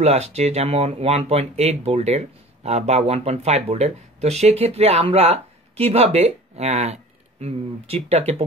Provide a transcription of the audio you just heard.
আসছে, যেমন 1.8 ভোল্টের বা 1.5 ভোল্টের, তো সেক্ষেত্রে আমরা কিভাবে চিপটাকে